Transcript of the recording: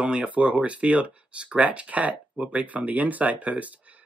Only a 4-horse field. Scratch Cat will break from the inside post.